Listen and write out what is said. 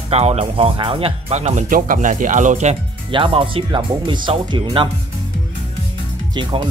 Cao động hoàn hảo nha. Bác nào mình chốt cặp này thì alo cho em. Giá bao ship là 46 triệu năm. Chuyển khoản.